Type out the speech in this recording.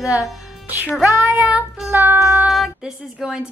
The tryout vlog. This is going to